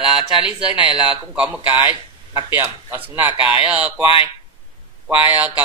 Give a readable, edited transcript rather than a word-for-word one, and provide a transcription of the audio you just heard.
Là chai lít rưỡi này là cũng có một cái đặc điểm, đó chính là cái quai cầm.